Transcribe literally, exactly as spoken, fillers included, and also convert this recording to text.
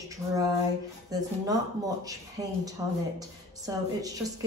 Dry, there's not much paint on it, so it's just